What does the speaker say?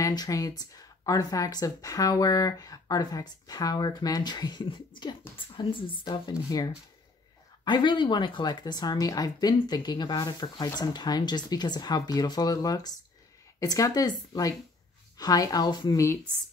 Traits, artifacts of power, command traits. It's got tons of stuff in here. I really want to collect this army. I've been thinking about it for quite some time just because of how beautiful it looks. It's got this like high elf meets